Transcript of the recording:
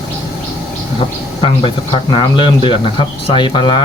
นะครับตั้งไปสักพักน้ำเริ่มเดือดนะครับ ใส่ปลาร้า